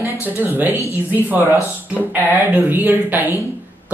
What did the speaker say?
X, it is very easy for us to add real-time